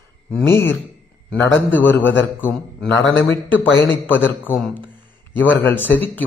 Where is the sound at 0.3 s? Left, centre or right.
Centre.